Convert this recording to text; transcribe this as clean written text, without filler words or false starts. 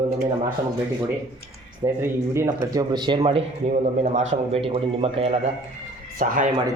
ಒಂದೊಮ್ಮೆ ನಮ್ಮ ಆಶ್ರಮಕ್ಕೆ ಭೇಟಿ ಕೊಡಿ. ಸ್ನೇಹಿತರೆ, ಈ ವಿಡಿಯೋನ ಪ್ರತಿಯೊಬ್ಬರು ಶೇರ್ ಮಾಡಿ. ನೀವು ಒಂದೊಮ್ಮೆ ನಮ್ಮ ಆಶ್ರಮಕ್ಕೆ ಭೇಟಿ ಕೊಡಿ, ನಿಮ್ಮ ಕೈಯಲ್ಲಾದ ಸಹಾಯ ಮಾಡಿ.